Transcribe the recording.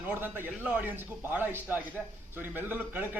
ನೋಡಿದಂತ ಎಲ್ಲ ಆಡಿಯನ್ಸ್ಗೂ ಬಹಳ ಇಷ್ಟ ಆಗಿದೆ. ಸೊ ನಿಮ್ಮೆಲ್ಲರಲ್ಲೂ ಕಳಕಳಿ.